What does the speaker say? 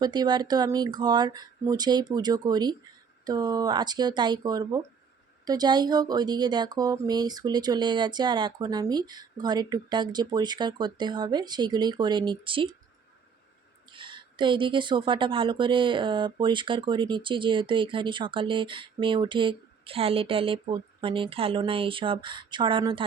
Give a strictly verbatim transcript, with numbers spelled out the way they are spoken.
বৃহস্পতিবার তো আমি ঘর মুছেই পুজো করি, তো আজকেও তাই করব। তো যাই হোক, ওইদিকে দেখো মেয়ে স্কুলে চলে গেছে, আর এখন আমি ঘরের টুকটাক যে পরিষ্কার করতে হবে সেইগুলোই করে নিচ্ছি। তো এইদিকে সোফাটা ভালো করে পরিষ্কার করে নিচ্ছি, যেহেতু এখানে সকালে মেয়ে উঠে খেলে টেলে, মানে খেলনা এইসব ছড়ানো থাকে।